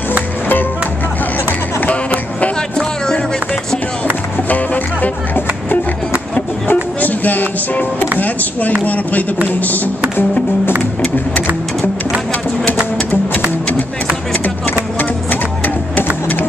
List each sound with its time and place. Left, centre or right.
1.8 s music: left
4.5 s music: left
8.2 s a sound: left
8.8 s speech: left